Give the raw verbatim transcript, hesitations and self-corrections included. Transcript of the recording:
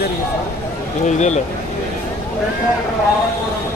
ఇదేలే.